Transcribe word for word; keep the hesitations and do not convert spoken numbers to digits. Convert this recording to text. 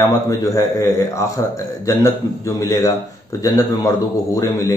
क़यामत में जो है आखिर जन्नत जो मिलेगा तो जन्नत में मर्दों को हूरें मिलेंगी।